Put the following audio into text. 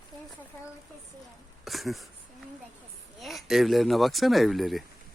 Senin sakalını kesiyor. Senin de kesiyor. Evlerine baksana evleri.